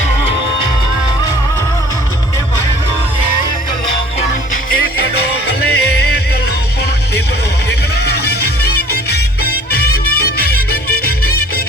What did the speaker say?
એ ભાઈડો એકલો પણ એકડો, ભલે એકલો પણ એકડો એકડો.